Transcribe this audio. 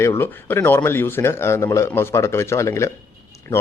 ഉള്ളൂ. ഒരു നോർമൽ യൂസിന് നമ്മൾ മൗസ് പാഡൊക്കെ വെച്ചോ അല്ലെങ്കിൽ.